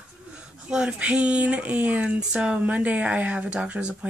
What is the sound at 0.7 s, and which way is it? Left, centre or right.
Speech, centre.